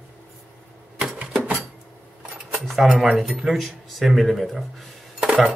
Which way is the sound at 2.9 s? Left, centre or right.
Centre.